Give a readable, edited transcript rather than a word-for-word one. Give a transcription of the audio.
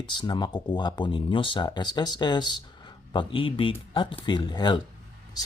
Na makukuha po ninyo sa SSS, Pag-ibig at PhilHealth.